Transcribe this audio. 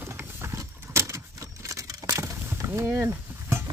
And